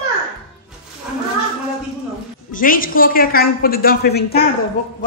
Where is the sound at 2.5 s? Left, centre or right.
Left.